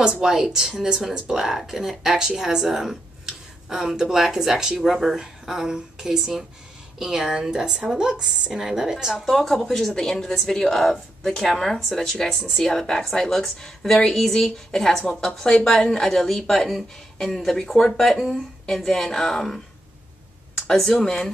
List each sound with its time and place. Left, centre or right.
0.0 s speech: centre
9.2 s a woman's voice: centre
20.6 s a woman's voice: centre